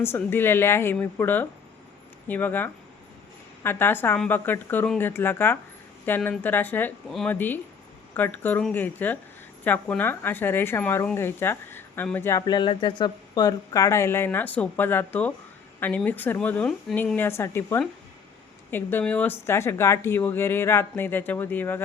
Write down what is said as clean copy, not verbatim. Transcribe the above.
दिलेले आहे मी पुढं. हे बघा, आता असा आंबा कट करून घेतला का त्यानंतर अशा मधी कट करून घ्यायचं, चाकूना अशा रेषा मारून घ्यायच्या आणि म्हणजे आपल्याला त्याचा पर काढायला आहे ना सोपा जातो आणि मिक्सरमधून निघण्यासाठी पण एकदम व्यवस्थित अशा गाठी वगैरे राहत नाही त्याच्यामध्ये. बघा.